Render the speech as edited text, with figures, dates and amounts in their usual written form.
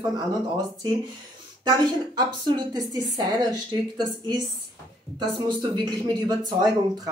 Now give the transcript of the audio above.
Von An- und Ausziehen. Da habe ich ein absolutes Designerstück, das musst du wirklich mit Überzeugung tragen.